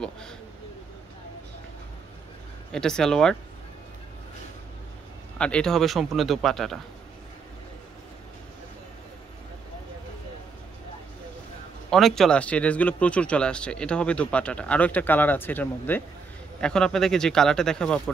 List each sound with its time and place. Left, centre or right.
2.7 s speech: centre
5.4 s speech: centre
11.9 s speech: centre